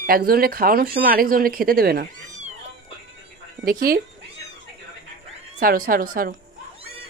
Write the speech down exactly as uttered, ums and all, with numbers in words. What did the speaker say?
একজনের খাওয়ানোর সময় আরেকজনের খেতে দেবে না। দেখি, সারো সারো সারো।